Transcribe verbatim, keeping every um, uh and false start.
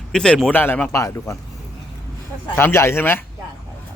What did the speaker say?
พิเศษหมูได้อะไรบ้างป้าดูก่อน ชามใหญ่ใช่ไหม จ้ะใส่